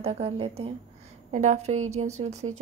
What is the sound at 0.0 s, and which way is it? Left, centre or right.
A woman's voice, right.